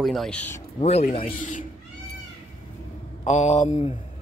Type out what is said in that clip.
Really nice. Really nice.